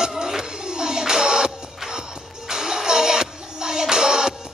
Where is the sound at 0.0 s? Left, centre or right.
Centre.